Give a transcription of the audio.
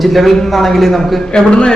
ജില്ലകളിൽ നിന്നാണെങ്കിൽ നമുക്ക് എവിടുന്ന്?